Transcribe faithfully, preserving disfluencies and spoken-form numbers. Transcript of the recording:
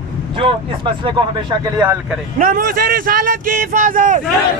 जो इस मसले को हमेशा के लिए हल करे। नामूस रिसालत की हिफाजत।